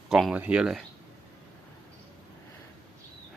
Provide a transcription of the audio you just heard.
กล่องเลยเยอะเลย